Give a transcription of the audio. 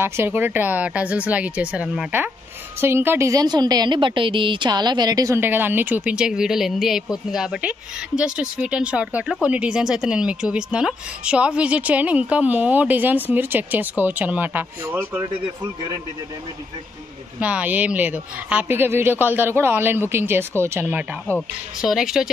Back side కూడా tassels లాగా ఇచ్చేసారనమాట. So ఇంకా డిజైన్స్ ఉంటాయండి, బట్ ఇది చాలా వెరైటీస్ ఉంటాయి కదా, అన్ని చూపించే వీడియోలు ఎంది అయిపోతుంది కాబట్టి just sweet and short కట్లో కొన్ని డిజైన్స్ అయితే నేను మీకు చూపిస్తున్నాను. షాప్ విజిట్ చేయండి, ఇంకా మోర్ డిజైన్స్ మీరు చెక్ చేసుకోవచ్చు అనమాట. ఆల్ క్వాలిటీ ಇದೆ, ఫుల్ గ్యారంటీ ಇದೆ, డ్యామేజ్ డిఫెక్ట్ ఏం లేదు, హ్యాపీగా వీడియో కాల్ ద్వారా కూడా ఆన్లైన్ బుకింగ్ చేసుకోవచ్చు అనమాట. Okay, so next వచ్చి.